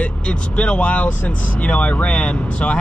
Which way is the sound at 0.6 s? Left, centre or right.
Left.